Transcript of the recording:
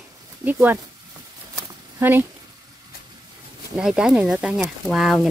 This one. Honey. Đây trái này nữa cả nhà. Wow, nhìn.